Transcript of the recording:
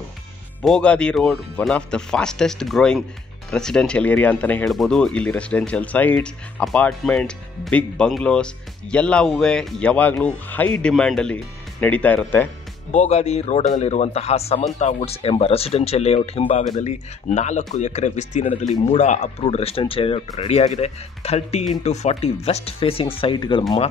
Bogadi Road one of the fastest growing residential area ಅಂತಲೇ ಹೇಳ್ಬೋದು. ಇಲ್ಲಿ residential sites, apartments, big bungalows ಎಲ್ಲವೂ ಯಾವಾಗಲೂ ಹೈ ಡಿಮ್ಯಾಂಡಲ್ಲಿ ನಡೀತಾ ಇರುತ್ತೆ. ಬೋಗಾದಿ ರೋಡ್ನಲ್ಲಿರುವಂತಹ ಸಮಂತಾ ವುಡ್ಸ್ ಎಂಬ ರೆಸಿಡೆನ್ಷಿಯಲ್ ಲೇಔಟ್ ಹಿಂಭಾಗದಲ್ಲಿ 4 ಎಕರೆ ವಿಸ್ತೀರ್ಣದಲ್ಲಿ ಮೂಡಾ approved residential layout ರೆಡಿಯಾಗಿದೆ. 30 into 40 West facing ಸೈಟ್ಗಳು ಮಾತ್ರ.